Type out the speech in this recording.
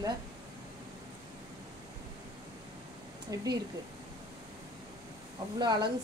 எப்படி இருக்குது, அவ்வளோ அழகு.